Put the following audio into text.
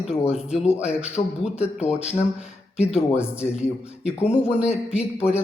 Підрозділу, а якщо бути точним, підрозділів, і кому вони підпорядковані.